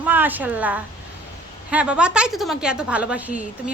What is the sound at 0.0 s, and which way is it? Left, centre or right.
A woman's voice, centre.